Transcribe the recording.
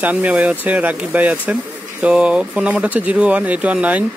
চানমিয়া ভাই আছে, রাকিব ভাই আছেন। তো ফোন নাম্বারটা হচ্ছে 01819।